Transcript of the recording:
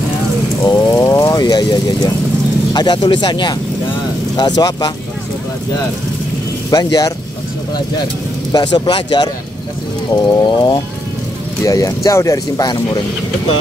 Oh, iya. Ada tulisannya? Ada. Bakso apa? Bakso pelajar. Banjar? Bakso pelajar. Bakso pelajar? Ya, oh, iya. Jauh dari Simpangan Muring.